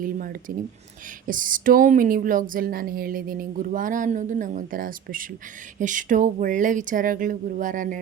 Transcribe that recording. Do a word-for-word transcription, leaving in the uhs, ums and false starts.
ಮಾಡ್ತೀನಿ. ಎಷ್ಟೋ ಮಿನಿ ವ್ಲಾಗ್ಸಲ್ಲಿ ನಾನು ಹೇಳಿದ್ದೀನಿ, ಗುರುವಾರ ಅನ್ನೋದು ನಂಗೊಂಥರ ಸ್ಪೆಷಲ್. ಎಷ್ಟೋ ಒಳ್ಳೆ ವಿಚಾರಗಳು ಗುರುವಾರ.